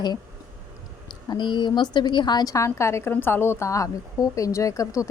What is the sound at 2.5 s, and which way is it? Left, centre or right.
A woman's voice, left.